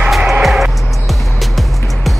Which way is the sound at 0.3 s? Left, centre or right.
Centre.